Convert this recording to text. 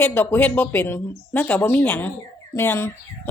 ฮ็ดดอก กูเฮ็ดบ่เป็น มันก็บ่มีหยัง แม่น